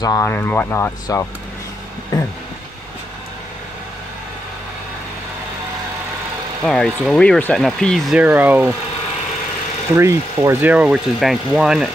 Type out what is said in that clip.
On and whatnot. So all right, so we were setting a P0340, which is bank 1.